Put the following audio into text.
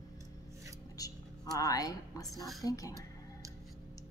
which I was not thinking.